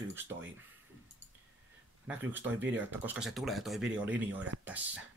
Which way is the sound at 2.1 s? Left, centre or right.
Centre.